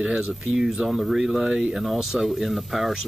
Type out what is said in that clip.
It has a fuse on the relay and also in the power supply.